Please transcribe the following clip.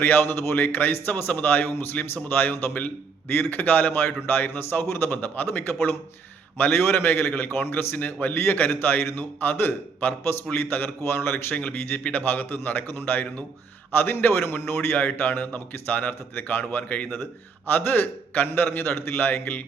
അറിയാവുന്നതുപോലെ ക്രൈസ്തവ സമുദായവും മുസ്ലിം സമുദായവും തമ്മിൽ ദീർഘകാലമായിട്ടുണ്ടായിരുന്ന സൗഹൃദ ബന്ധം അത് മിക്കപ്പോഴും മലയോര മേഖലകളിൽ കോൺഗ്രസിന് വലിയ കരുത്തായിരുന്നു. അത് പർപ്പസ്ഫുള്ളി തകർക്കുവാനുള്ള ലക്ഷ്യങ്ങൾ BJPയുടെ ഭാഗത്ത് നിന്ന് നടക്കുന്നുണ്ടായിരുന്നു. അതിന്റെ ഒരു മുന്നോടിയായിട്ടാണ് നമുക്ക് ഈ സ്ഥാനാർത്ഥിത്വത്തെ കാണുവാൻ കഴിയുന്നത്. അത് കണ്ടറിഞ്ഞ് തടുത്തില്ല എങ്കിൽ